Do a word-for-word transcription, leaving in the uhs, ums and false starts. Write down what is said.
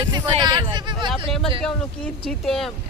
એટલે આપણે એમ જ કહેવાનું કે ઈ જ જીતે એમ.